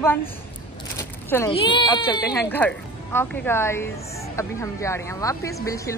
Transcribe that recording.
बंस चलें अब चलते हैं घर। ओके गाइस, अभी हम जा रहे हैं वापस, बिल शिल।